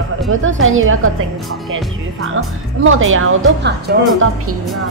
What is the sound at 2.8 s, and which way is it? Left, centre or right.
Speech, right.